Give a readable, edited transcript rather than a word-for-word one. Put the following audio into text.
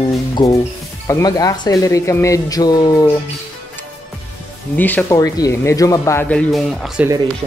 Go. Pag mag-accelerate ka, medyo hindi siya torquey eh. Medyo mabagal yung acceleration.